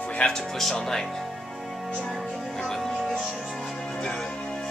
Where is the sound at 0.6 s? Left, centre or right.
Centre.